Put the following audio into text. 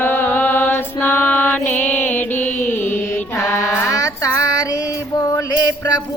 કૃષ્ણને દીઠા. તારી બોલે પ્રભુ.